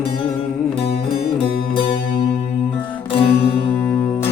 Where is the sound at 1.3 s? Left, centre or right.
Left.